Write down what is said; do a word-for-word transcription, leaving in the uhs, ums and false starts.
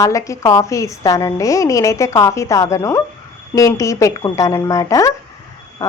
వాళ్ళకి కాఫీ ఇస్తానండి. నేనైతే కాఫీ తాగను, నేను టీ పెట్టుకుంటానన్నమాట.